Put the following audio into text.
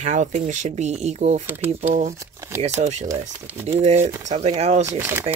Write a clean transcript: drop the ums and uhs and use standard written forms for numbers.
How things should be equal for people, you're a socialist. If you do this, something else, you're something.